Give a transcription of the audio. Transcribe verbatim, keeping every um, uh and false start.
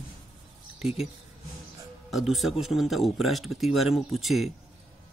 ठीक है। और दूसरा क्वेश्चन बनता है उपराष्ट्रपति के बारे में पूछे।